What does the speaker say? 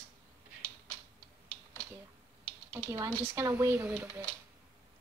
I do. I'm just gonna wait a little bit.